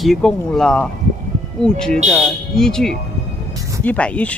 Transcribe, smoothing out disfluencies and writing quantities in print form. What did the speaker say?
提供了物质的依据。110。